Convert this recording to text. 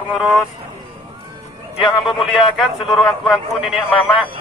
Pengurus. Yang ambo muliakan seluruh angku-angku, niniak mamak.